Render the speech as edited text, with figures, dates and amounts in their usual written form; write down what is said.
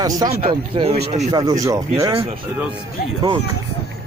Stamtąd za dużo, nie? Rozbija. Fuck.